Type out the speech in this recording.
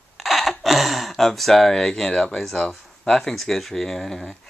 I'm sorry, I can't help myself. Laughing's good for you anyway.